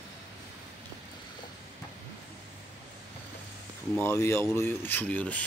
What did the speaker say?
Mavi yavruyu uçuruyoruz.